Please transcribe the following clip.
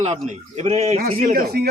লাভ নেই। এবারে সিরিয়ালে দাও।